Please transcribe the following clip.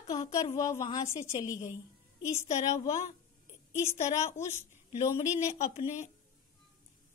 कहकर वह वहां से चली गई। इस तरह उस लोमड़ी ने अपने।